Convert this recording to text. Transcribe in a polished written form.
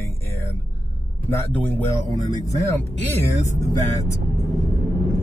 And not doing well on an exam is that.